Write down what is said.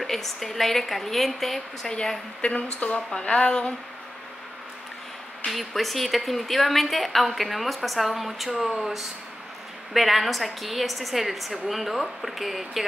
El aire caliente, pues allá tenemos todo apagado. Y pues sí, definitivamente, aunque no hemos pasado muchos veranos aquí, este es el segundo, porque llegamos.